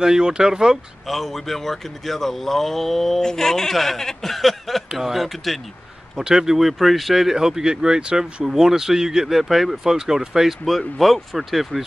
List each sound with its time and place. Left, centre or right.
0.0 s speech: centre
1.0 s speech: centre
6.1 s speech: centre
8.5 s speech: centre
11.0 s speech: centre